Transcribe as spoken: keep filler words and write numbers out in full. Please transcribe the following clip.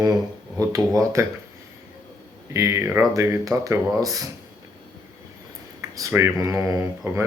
Готувати. І радий вітати вас в своєму новому помешканні.